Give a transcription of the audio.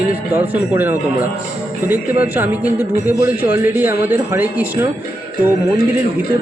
জিনিস দর্শন করে নাও তোমরা। তো দেখতে পাচ্ছ আমি কিন্তু ঢুকে পড়েছি অলরেডি আমাদের হরে কৃষ্ণ। তো মন্দিরের ভিতর।